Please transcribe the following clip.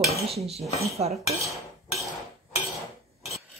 باش نجي نفركو.